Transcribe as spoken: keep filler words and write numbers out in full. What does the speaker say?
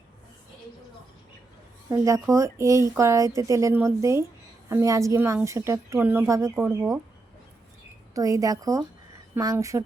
দেখো, এই কড়াইতে তেলের মধ্যেই আমি আজকে মাংসটা একটু অন্যভাবে করব। তো এই দেখো মাংস।